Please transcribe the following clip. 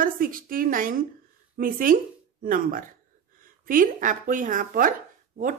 69 missing number. फिर आपको यहाँ पर वो।